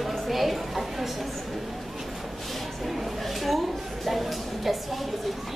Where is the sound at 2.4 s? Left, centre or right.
Centre.